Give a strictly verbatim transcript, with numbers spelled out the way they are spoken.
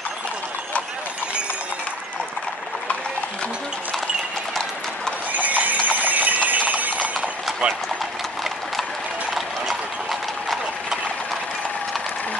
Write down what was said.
Bueno.